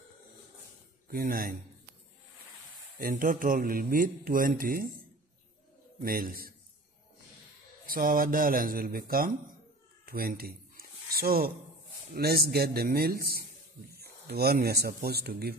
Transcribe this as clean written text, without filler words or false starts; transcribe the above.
Quinine. In total will be 20 mils. So our diluents will become 20. So let's get the mils, the one we are supposed to give.